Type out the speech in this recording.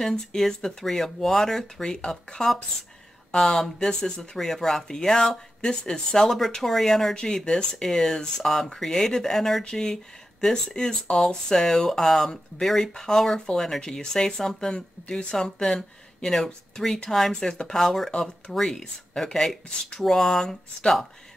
Is the Three of Water, Three of Cups. This is the Three of Raphael. This is celebratory energy. This is creative energy. This is also very powerful energy. You say something, do something, you know, three times. There's the power of threes, okay? Strong stuff.